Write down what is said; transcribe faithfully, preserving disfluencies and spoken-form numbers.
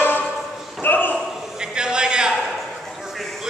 Double. Kick that leg out.